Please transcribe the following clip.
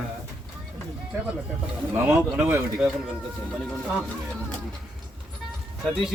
మామ కొనబోయ్ ఒకటి. సతీష్.